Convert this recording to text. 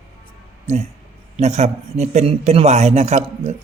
นี่นะครับนี่เป็นหวายนะครับ